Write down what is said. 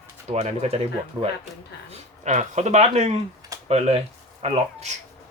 ตัวนั้นก็จะได้บวกด้วย ค่าพื้นฐาน อ่ะ counter blast หนึ่งเปิดเลย unlock.